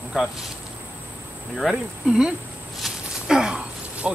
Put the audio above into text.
Okay. Are you ready? Mm-hmm. Oh,